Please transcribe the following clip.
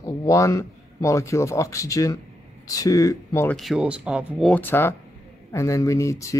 One molecule of oxygen, two molecules of water, and then we need to